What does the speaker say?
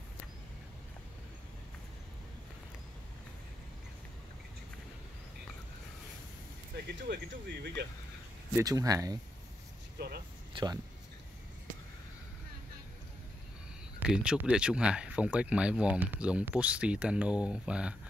Này, kiến trúc là kiến trúc gì Vinh nhỉ? Địa Trung Hải. Chuẩn á? Chuẩn. Kiến trúc Địa Trung Hải, phong cách mái vòm giống Positano và.